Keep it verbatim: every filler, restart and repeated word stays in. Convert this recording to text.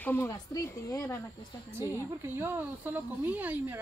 Como gastritis era la que usted tenía. Sí, porque yo solo comía y me